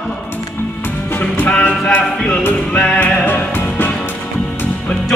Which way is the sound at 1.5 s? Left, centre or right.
Left.